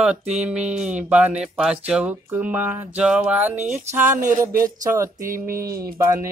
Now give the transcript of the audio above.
तिमी बानेपा चौकमा, जवानी छानेर बेच्छ तिमी बाने।